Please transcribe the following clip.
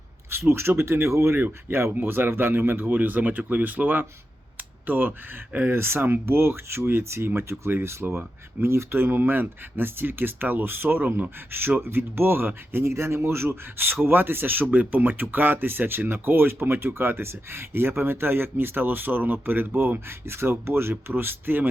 Вслух, що би ти не говорив, я зараз в даний момент говорю за матюкливі слова, то сам Бог чує ці матюкливі слова. Мені в той момент настільки стало соромно, що від Бога я ніде не можу сховатися, щоб поматюкатися чи на когось поматюкатися. І я пам'ятаю, як мені стало соромно перед Богом і сказав: "Боже, прости мене".